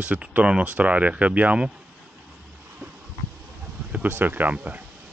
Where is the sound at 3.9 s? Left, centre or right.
Right.